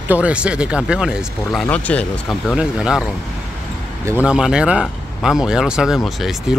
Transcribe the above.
Héctor FC de campeones. Por la noche los campeones ganaron. De una manera, vamos, ya lo sabemos, estilo.